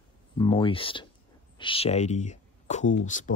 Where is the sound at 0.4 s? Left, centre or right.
Centre.